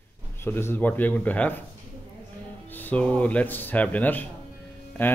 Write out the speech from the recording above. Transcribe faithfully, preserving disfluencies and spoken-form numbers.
So this is what we are going to have. So let's have dinner.